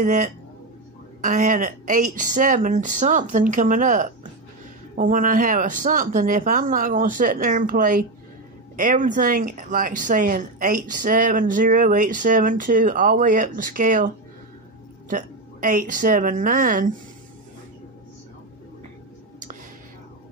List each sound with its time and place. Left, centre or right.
0.0 s a woman's voice: right